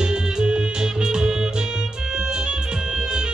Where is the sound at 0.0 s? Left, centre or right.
Right.